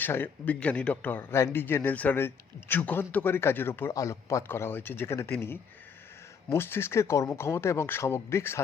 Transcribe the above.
বিজ্ঞানী doctor Randy J নেলসনের যুগান্তকারী কাজের ওপর আলোকপাত করা হয়েছে, যেখানে তিনি মস্তিষ্কের কর্মক্ষমতা এবং সামগ্রিক।